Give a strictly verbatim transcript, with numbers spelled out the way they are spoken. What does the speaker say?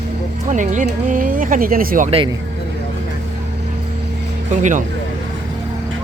มันเองลิ้นนี่คันนี้จะได้สิออกได้นี่ เพิ่งพี่น้อง